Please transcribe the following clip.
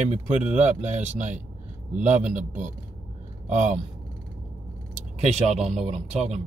Me put it up last night. Loving the book. In case y'all don't know what I'm talking